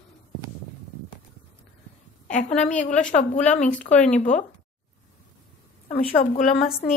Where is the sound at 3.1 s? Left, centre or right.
Left.